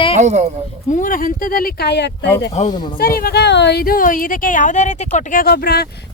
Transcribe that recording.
ಹೌದು ಹೌದು ಹೌದು ಮೂರು ಹಂತದಲ್ಲಿ ಕಾಯಿ ಆಗ್ತಾ ಇದೆ. ಹೌದು ಮೇಡಮ್. ಸರ್, ಇವಾಗ ಇದಕ್ಕೆ ಯಾವುದೇ ರೀತಿ ಕೊಟ್ಟಿಗೆ ಗೊಬ್ಬರ.